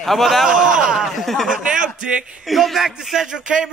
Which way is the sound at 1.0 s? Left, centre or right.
Centre.